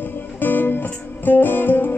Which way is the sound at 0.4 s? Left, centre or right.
Left.